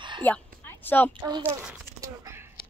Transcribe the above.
Yeah. So.